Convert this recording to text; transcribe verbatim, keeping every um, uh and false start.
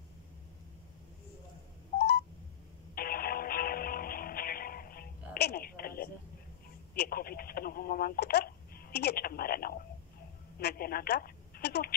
ጤና ይስጥልን። የኮቪድ ጽኑ ህሙማን ቁጥር እየጨመረ ነው። መዘናጋት ብዙዎች።